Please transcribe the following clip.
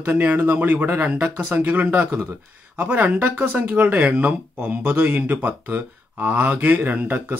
തന്നെയാണ് നമ്മൾ ഇവിടെ രണ്ടക്ക സംഖ്യകൾ ഉണ്ടാക്കുന്നത്. അപ്പോൾ രണ്ടക്ക സംഖ്യകളുടെ എണ്ണം 9 × 10, ആകെ രണ്ടക്ക.